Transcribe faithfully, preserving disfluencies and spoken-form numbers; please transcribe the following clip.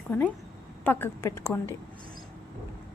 కొని పక్కకు పెట్టుకోండి.